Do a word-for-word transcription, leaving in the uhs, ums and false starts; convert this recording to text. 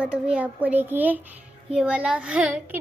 तो फिर आपको देखिए ये वाला।